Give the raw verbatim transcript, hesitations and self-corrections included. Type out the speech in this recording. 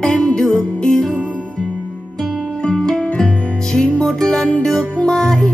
Em được yêu, chỉ một lần được mãi.